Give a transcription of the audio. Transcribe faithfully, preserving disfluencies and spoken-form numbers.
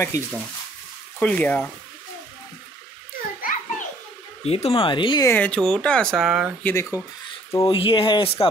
मैं खींचता हूँ, खुल गया। ये तुम्हारे लिए है छोटा सा, ये देखो। तो ये है इसका।